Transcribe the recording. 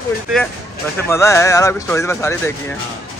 पूछते हैं। वैसे मज़ा है यार, आपकी स्टोरीज मैं सारी देखी हैं।